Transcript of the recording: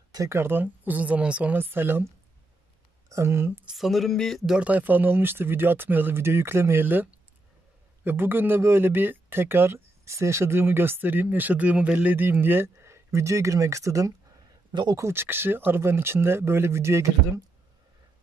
Tekrardan uzun zaman sonra selam. Sanırım bir 4 ay falan olmuştu video atmayalı, video yüklemeyeli. Ve bugün de böyle bir tekrar size yaşadığımı göstereyim, yaşadığımı belli edeyim diye videoya girmek istedim. Ve okul çıkışı arabanın içinde böyle videoya girdim.